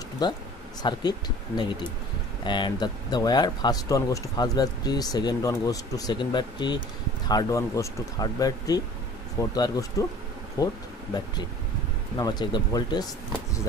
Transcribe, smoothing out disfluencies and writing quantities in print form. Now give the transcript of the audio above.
To the circuit negative, and the wire, first one goes to first battery, second one goes to second battery, third one goes to third battery, fourth wire goes to fourth battery. Now I check the voltage. This is